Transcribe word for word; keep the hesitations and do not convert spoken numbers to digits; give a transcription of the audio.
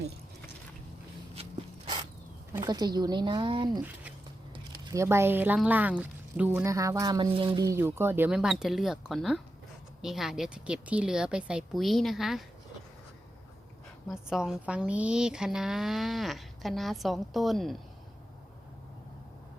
มันก็จะอยู่ในนั้น เดี๋ยวใบล่างๆดูนะคะ ว่ามันยังดีอยู่ก็เดี๋ยวแม่บ้านจะเลือกก่อนเนาะ นี่ค่ะ เดี๋ยวจะเก็บที่เหลือไปใส่ปุ๋ยนะคะ มาส่องฝั่งนี้คะน้าคะน้าสองต้น